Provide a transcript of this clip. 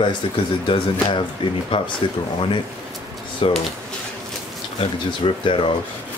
Because it doesn't have any pop sticker on it, so I can just rip that off.